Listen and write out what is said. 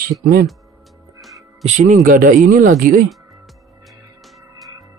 Shit, man. Di sini nggak ada ini lagi, eh.